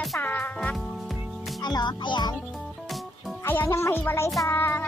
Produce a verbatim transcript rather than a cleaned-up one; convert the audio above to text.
Sa ano, ayan. Ayaw niyang mahiwalay sa.